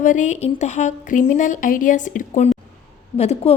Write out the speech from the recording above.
ಅವರೇ ಇಂತಹ criminal ideas ಇಟ್ಕೊಂಡು ಬದುಕುವ.